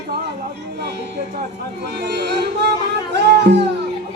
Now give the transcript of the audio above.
लागलेला भुकेचा सांत्वन झाला. कर्म माझं.